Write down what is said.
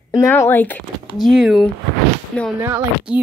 Not like you. No, not like you.